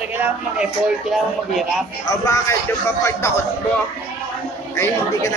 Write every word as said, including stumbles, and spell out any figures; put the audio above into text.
Kailangan mag-effort, kailangan maghirap. O bakit? Yung papagtakot mo ay hindi ka.